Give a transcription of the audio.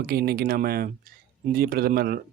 Okay, இன்றைக்கி நம்ம இந்திய பிரதமர்.